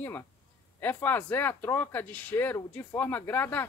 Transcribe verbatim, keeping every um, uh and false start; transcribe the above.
É fazer a troca de cheiro de forma gradativa.